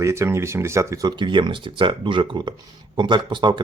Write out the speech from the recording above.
Здається мені, 80% ємності. Це дуже круто. Комплект поставки.